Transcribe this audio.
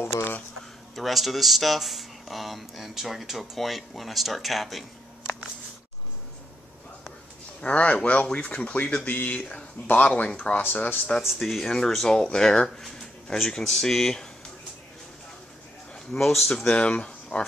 The rest of this stuff until I get to a point when I start capping. Alright, well, we've completed the bottling process. That's the end result there. As you can see, most of them are